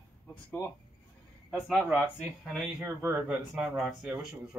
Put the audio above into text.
Looks cool. That's not Roxy. I know you hear a bird, but it's not Roxy. I wish it was